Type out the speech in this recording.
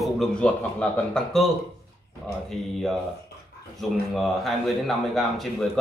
Phục đường ruột hoặc là cần tăng cơ thì dùng 20 đến 50 gram trên 10 cân.